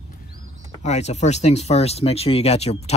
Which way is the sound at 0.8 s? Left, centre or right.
Left.